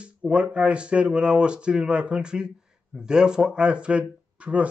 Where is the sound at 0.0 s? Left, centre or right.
Centre.